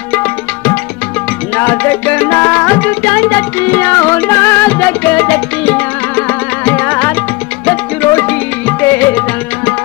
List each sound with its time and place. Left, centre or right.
1.5 s music: left
4.6 s music: left